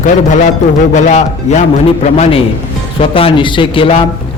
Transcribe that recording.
कर भला तो हो भला या म्हणीप्रमाणे स्वतः निश्चय केला.